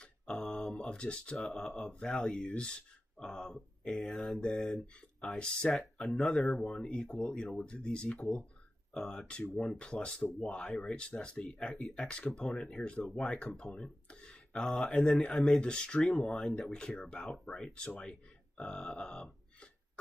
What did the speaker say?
of just of values, and then I set another one equal, you know, with these equal to 1 plus the y, right? So that's the x component. Here's the y component. And then I made the streamline that we care about, right? So I